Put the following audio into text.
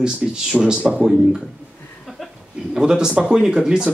Выспитесь уже спокойненько. Вот это спокойненько длится.